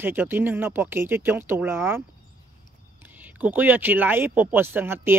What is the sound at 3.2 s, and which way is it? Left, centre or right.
Speech, centre.